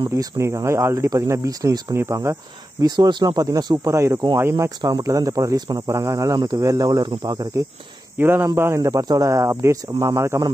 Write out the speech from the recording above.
Use பண்ணியிருக்காங்க. Already பார்த்தீங்கன்னா பீச்லையும் use பண்ணியிருப்பாங்க. விஷுவல்ஸ்லாம் பார்த்தீங்கன்னா சூப்பராக இருக்கும். ஐமேக்ஸ் ஃபார்மெட்டில் தான் இந்த படம் ரிலீஸ் பண்ண போகிறாங்க. அதனால நம்மளுக்கு வேறு லெவலில் இருக்கும் பார்க்குறதுக்கு. இவ்வளோ நம்ம இந்த படத்தோட அப்டேட்ஸ். மறக்காமல் நம்ம.